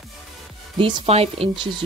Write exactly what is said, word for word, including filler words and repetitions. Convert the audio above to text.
These five inches